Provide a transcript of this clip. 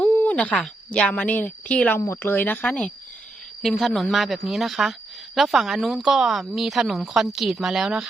นู้นนะคะยาวมานี่ที่เราหมดเลยนะคะเนี่ย ริมถนนมาแบบนี้นะคะ แล้วฝั่งอันนู้นก็มีถนนคอนกรีตมาแล้วนะคะ